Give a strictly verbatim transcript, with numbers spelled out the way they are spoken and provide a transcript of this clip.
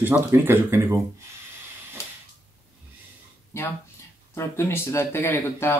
Siis natuke ikka sihuke nagu. Jah, tuleb tunnistada, et tegelikult ta.